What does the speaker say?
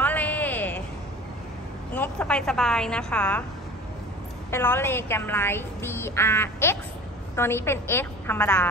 ล้อเล งบสบายๆนะคะ เป็นล้อเลแกมไลท์ DRX ตัวนี้เป็น X ธรรมดา